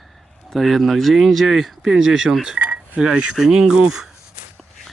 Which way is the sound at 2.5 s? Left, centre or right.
Right.